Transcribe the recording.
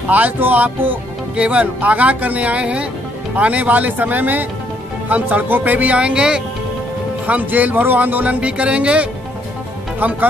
आज तो आपको केवल आगाह करने आए हैं। आने वाले समय में हम सड़कों पे भी आएंगे, हम जेल भरो आंदोलन भी करेंगे, हम।